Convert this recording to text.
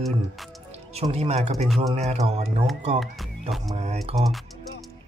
น ช่วงที่มาก็เป็นช่วงหน้าร้อนเนาะก็ดอกไม้ก็